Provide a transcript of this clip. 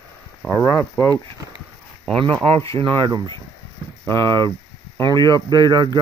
All right, folks, on the auction items, only update I got.